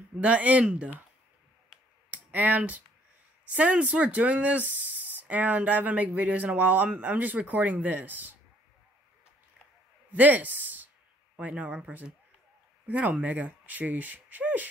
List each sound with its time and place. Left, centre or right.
0.2 s speech: centre
2.0 s clicking: centre
3.4 s speech: centre
10.1 s speech: centre